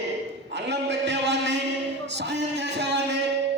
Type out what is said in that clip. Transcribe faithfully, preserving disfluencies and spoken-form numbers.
అన్నం పెట్టేవాడిని, సాయం చేసేవాడిని.